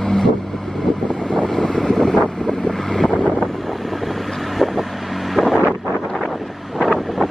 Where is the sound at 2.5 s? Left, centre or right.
Centre.